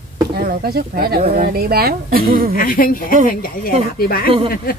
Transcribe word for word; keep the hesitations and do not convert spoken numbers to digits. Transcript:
Ăn là có sức khỏe rồi đi bán. Ăn chạy xe đạp đi bán.